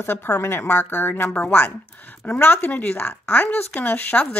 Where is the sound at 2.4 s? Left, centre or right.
Left.